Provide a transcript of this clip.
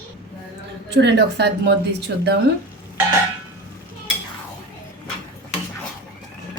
చూడండి, ఒకసారి మూత తీసి చూద్దాము.